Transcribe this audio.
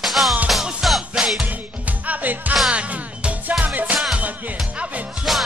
What's up, baby? I've been eyeing you time and time again. I've been trying.